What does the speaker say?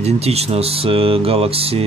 Идентично с Galaxy.